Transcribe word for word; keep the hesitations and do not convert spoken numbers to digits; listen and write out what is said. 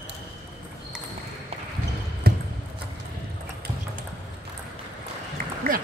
Come here.